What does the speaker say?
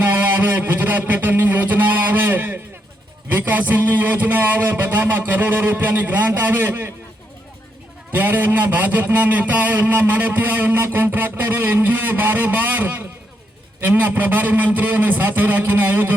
આવે, ગુજરાત પેટર્નની યોજનાઓ આવે, વિકાસશીલની યોજનાઓ આવે, બધામાં કરોડો રૂપિયાની ગ્રાન્ટ આવે, ત્યારે એમના ભાજપના નેતાઓ, એમના મળતિયાઓ, એમના કોન્ટ્રાક્ટરો, એનજીઓ બારોબાર એમના પ્રભારી મંત્રીઓને સાથે રાખીને આયોજન.